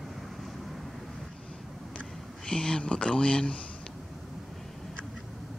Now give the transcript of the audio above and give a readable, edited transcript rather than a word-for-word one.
And we'll go in.